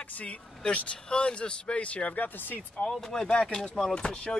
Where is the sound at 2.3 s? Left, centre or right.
Left.